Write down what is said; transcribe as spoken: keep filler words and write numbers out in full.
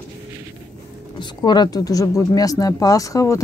Скоро тут уже будет местная Пасха. Вот.